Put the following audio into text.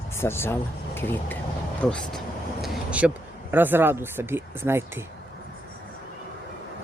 Саджала квіти. Просто, щоб розраду собі знайти.